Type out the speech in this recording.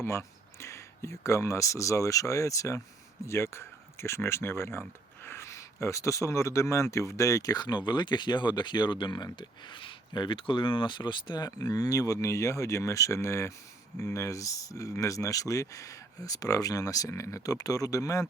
Яка в нас залишається як кишмишний варіант. Стосовно рудиментів, в деяких, ну, великих ягодах є рудименти. Відколи він у нас росте, ні в одній ягоді ми ще не знайшли справжньої насінини. Тобто рудимент.